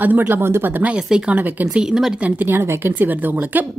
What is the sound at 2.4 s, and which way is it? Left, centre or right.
Speech, right.